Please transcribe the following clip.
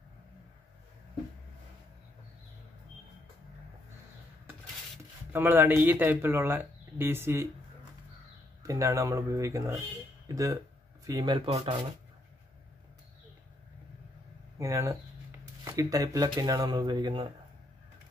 നമ്മൾ ഈ ടൈപ്പിലുള്ള DC പിന്നാണ് നമ്മൾ ഉപയോഗിക്കുന്നത്. ഇത് ഫീമെയിൽ പോർട്ടാണ്. ഇങ്ങനെയാണ് ഈ ടൈപ്പിലെ പിന്നാണ് നമ്മൾ ഉപയോഗിക്കുന്നത്.